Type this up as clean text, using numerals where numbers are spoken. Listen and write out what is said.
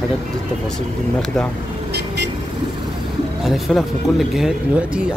الحاجات دي، التفاصيل دي، المخدع. هنلفلك من كل الجهات دلوقتي.